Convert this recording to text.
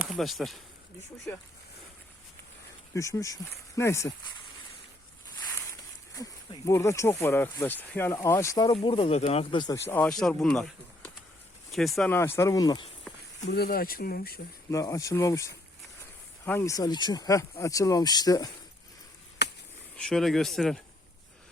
Arkadaşlar. Düşmüş ya. Düşmüş. Neyse. Burada çok var arkadaşlar. Yani ağaçları burada zaten arkadaşlar. İşte ağaçlar bunlar. Kestane ağaçları bunlar. Burada da açılmamış var. Bunlar açılmamış. Hangisi Aliço? Heh, açılmamış işte. Şöyle gösterelim.